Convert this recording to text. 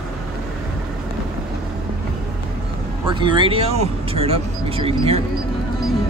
Working radio, turn it up, make sure you can hear it.